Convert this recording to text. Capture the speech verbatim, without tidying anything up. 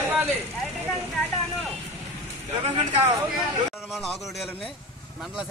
Electrical డేటాను ఆకులు మండల.